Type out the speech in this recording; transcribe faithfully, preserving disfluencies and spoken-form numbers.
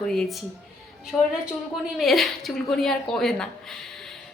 করিয়েছি। শরীরে চুলকুনি, মেয়ের চুলকুনি আর কমে না।